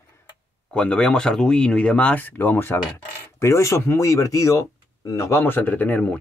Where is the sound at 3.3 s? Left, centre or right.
Left.